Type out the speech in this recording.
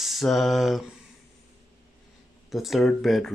The third bedroom.